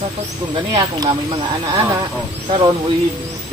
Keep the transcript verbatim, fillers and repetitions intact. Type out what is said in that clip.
Tapos kung ganiya, kung namin mga ana-ana, Oh, oh. karon we.